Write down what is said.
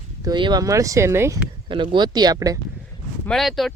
તો એવા મળશે નહીં અને ગોતી આપણે મળે તો.